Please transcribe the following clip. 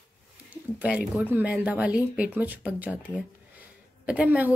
Very good, मैदा वाली पेट में चिपक जाती है। पता है मैं।